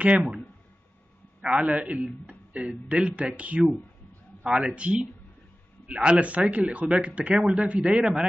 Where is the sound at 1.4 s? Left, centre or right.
Centre.